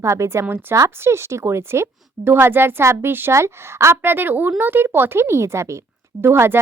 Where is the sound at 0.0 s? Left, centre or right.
Right.